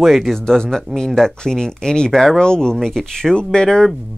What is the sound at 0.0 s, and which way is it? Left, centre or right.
Speech, centre.